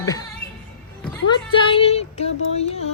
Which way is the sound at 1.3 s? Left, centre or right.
Centre.